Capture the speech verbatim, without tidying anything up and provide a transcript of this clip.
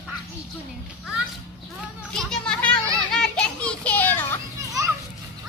คิดจะมาห้ามหัวหน้าแก๊งดีเคเหรอ?